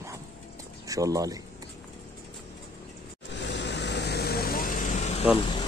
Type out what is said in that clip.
محمد، ما شاء الله عليك. يلا.